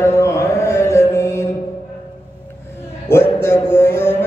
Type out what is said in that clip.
العالمين. واتقوا يوما.